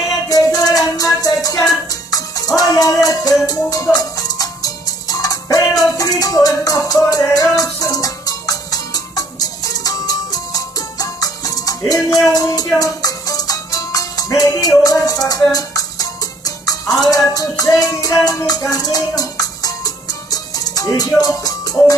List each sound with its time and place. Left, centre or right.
0.3 s music: left